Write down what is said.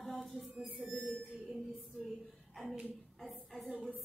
About responsibility in history, I mean, as I was